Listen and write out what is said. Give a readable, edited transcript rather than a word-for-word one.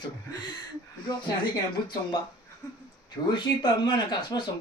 འབྲོག་སང་དེ་ཀ་ན་བུད་སོང་པ། ཕྲུ་གུ་ཤི་པ་མ་ན་ཀག་སྤ་སོང་།